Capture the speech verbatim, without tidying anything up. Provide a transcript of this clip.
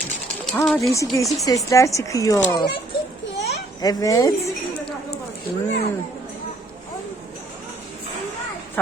Aa, değişik değişik sesler çıkıyor. Evet. Hmm.